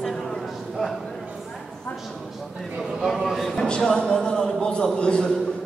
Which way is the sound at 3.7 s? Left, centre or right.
Centre.